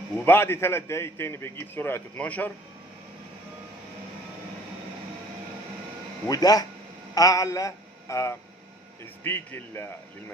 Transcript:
وبعد 3 دقايق تاني بجيب سرعة 12، وده أعلى speed.